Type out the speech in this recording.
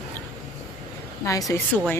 ลายสวยๆ